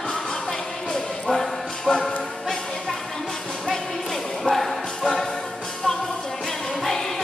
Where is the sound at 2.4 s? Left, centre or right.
Centre.